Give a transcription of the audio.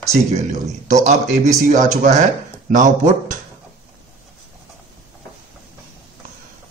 सी की वैल्यू होगी। तो अब ABC आ चुका है। Now put